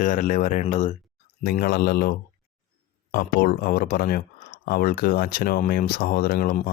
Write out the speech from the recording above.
വീട്ടുകാരല്ലേ വരേണ്ടത്, നിങ്ങളല്ലല്ലോ. അപ്പോൾ അവർ പറഞ്ഞു, അവൾക്ക് അച്ഛനും അമ്മയും സഹോദരങ്ങളും.